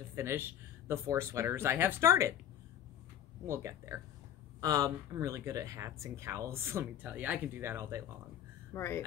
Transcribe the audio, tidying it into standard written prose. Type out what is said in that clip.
Finish the 4 sweaters I have started. We'll get there. I'm really good at hats and cowls, let me tell you. I can do that all day long. Right.